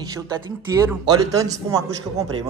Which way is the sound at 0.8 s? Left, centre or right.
Centre.